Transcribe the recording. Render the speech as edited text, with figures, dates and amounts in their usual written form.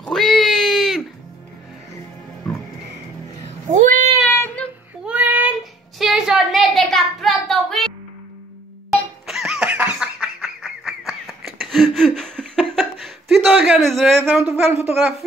Win! Win! Win! Season 11 πρώτο win! Τι το έκανες ρε, θέλω να του βγάλω φωτογραφία.